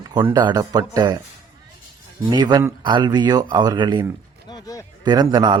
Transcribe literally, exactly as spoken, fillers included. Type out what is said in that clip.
கொண்டாடப்பட்ட நிவன் ஆல்வியோ அவர்களின் பிறந்த நாள்.